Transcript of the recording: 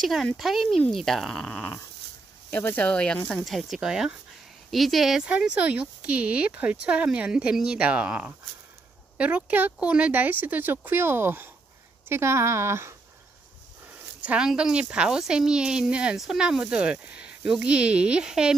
시간 타임입니다. 여보, 저 영상 잘 찍어요? 이제 산소 6기 벌초하면 됩니다. 이렇게 갖고 오늘 날씨도 좋고요. 제가 장덕리 바오세미에 있는 소나무들 여기.